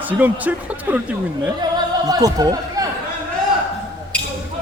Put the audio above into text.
지금 7쿼터를 뛰고 있네. 6쿼터.